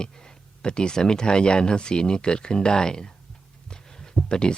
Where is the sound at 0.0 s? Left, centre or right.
Centre.